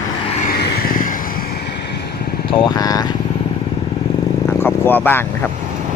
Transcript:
โทรหา ทางครอบครัวบ้างนะครับ